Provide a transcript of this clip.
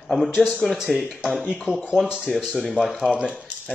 And we're just going to take an equal quantity of sodium bicarbonate and